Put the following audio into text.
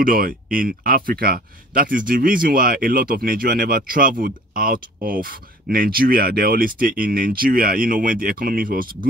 Oil in Africa. That is the reason why a lot of Nigeria never traveled out of Nigeria. They always stay in Nigeria, you know, when the economy was good.